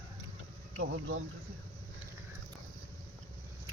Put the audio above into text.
তখন জল দিতে।